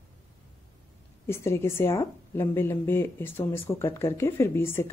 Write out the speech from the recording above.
इस तरीके से आप लंबे लंबे हिस्सों में इसको कट करके फिर बीच से।